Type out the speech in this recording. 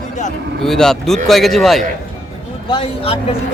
দুই দাঁত। দুধ কয় কেজি ভাই? দুধ ভাই 8 কেজি।